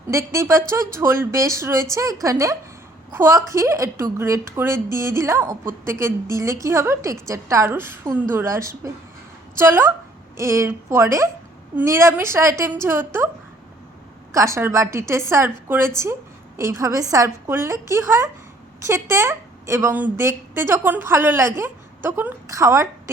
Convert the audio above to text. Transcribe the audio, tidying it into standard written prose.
দেখতেই পাচ্ছ ঝোল বেশ রয়েছে। এখানে খোয়া ক্ষীর একটু গ্রেট করে দিয়ে দিলাম, ওপর থেকে দিলে কি হবে, টেক্সচারটা আরও সুন্দর আসবে। চলো এরপরে নিরামিষ আইটেম যেহেতু কাঁসার বাটিতে সার্ভ করেছি, এইভাবে সার্ভ করলে কি হয়, খেতে এবং দেখতে যখন ভালো লাগে তখন খাওয়ার।